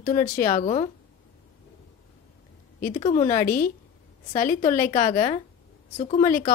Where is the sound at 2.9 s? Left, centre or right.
Left.